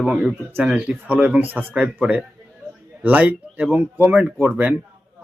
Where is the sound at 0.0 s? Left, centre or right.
Centre.